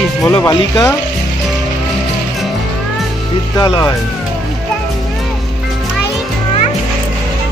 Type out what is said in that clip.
বলো বালিকা বিদ্যালয়।